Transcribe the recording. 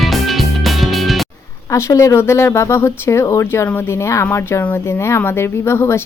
আসলে রোদেলার বাবা হচ্ছে ওর জন্মদিনে, আমার জন্মদিনে, আমাদের বিবাহবার্ষিকী।